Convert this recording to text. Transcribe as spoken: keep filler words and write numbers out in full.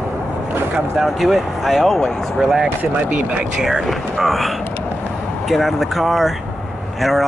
When it comes down to it, I always relax in my beanbag chair. Ugh. Get out of the car and